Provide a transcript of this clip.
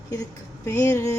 இதுக்கு பேர்.